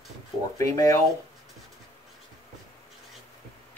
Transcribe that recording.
For female.